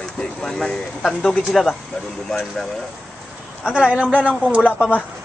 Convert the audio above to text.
Man, tandog gid sila ba? Madumduman na ba? Ang kalain lang bala lang kung wala pa.